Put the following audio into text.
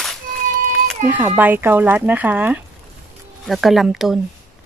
นี่ค่ะ ใบเกาลัดนะคะ แล้วก็ลำต้น